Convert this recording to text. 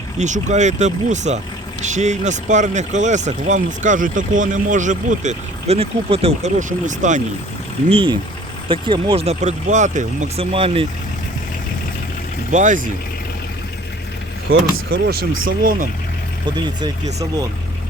І шукаєте буса ще й на спарених колесах, вам скажуть, такого не може бути, ви не купите в хорошому стані. Ні, таке можна придбати в максимальній базі, з хорошим салоном. Подивіться, який салон.